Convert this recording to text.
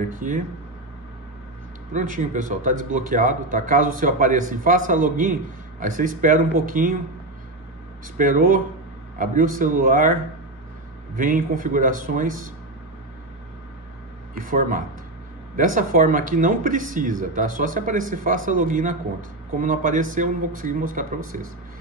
Aqui. Prontinho, pessoal, tá desbloqueado, tá? Caso o seu apareça assim, faça login, aí você espera um pouquinho, esperou, abriu o celular, vem em configurações e formata. Dessa forma aqui não precisa, tá? Só se aparecer faça login na conta. Como não apareceu, eu não vou conseguir mostrar para vocês.